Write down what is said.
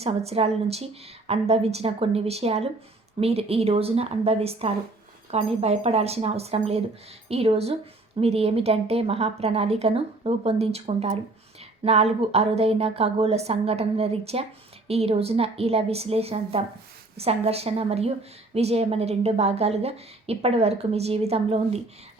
సంవత్సరాల నుంచి అనుభవించిన కొన్ని విషయాలు మీరు ఈ రోజున అనుభవిస్తారు. కానీ భయపడాల్సిన అవసరం లేదు. ఈరోజు మీరు ఏమిటంటే మహాప్రణాళికను రూపొందించుకుంటారు. 4 అరుదైన ఖగోళ సంఘటనల రీత్యా ఈ రోజున ఇలా విశ్లేషిద్దాం. సంఘర్షణ మరియు విజయం అనే రెండు భాగాలుగా ఇప్పటి వరకు మీ జీవితంలో ఉంది.